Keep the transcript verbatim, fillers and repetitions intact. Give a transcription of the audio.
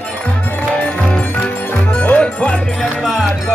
O quadrilha animado.